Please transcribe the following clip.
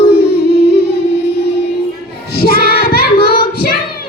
ശാപമോക്ഷം.